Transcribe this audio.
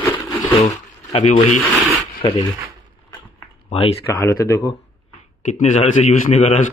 तो अभी वही करेंगे। भाई इसका हालत है देखो, कितने साल से यूज़ नहीं करा।